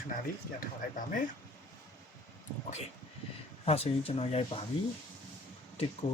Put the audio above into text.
ခဏလေးပြန်ထားလိုက်ပါမယ်။ Okay အဲဆိုရင်ကျွန်တော်ရိုက်ပါပြီ။ 1 9